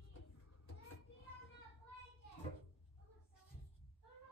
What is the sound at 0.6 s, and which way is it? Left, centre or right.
Children playing, left.